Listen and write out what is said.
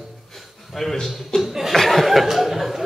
I wish.